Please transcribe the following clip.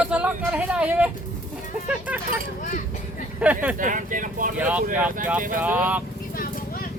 ทะเลาะกันให้ได้ใช่ไหม หยอกหยอกหยอกหยอก พี่บ่าวบอกว่า